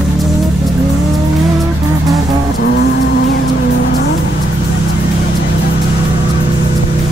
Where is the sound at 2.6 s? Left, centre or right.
Left.